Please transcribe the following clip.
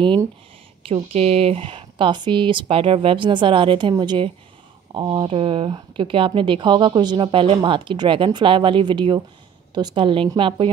क्योंकि काफ़ी spider webs नज़र आ रहे थे मुझे। और क्योंकि आपने देखा होगा कुछ दिनों पहले महात की ड्रैगन फ्लाई वाली वीडियो, तो उसका लिंक मैं आपको।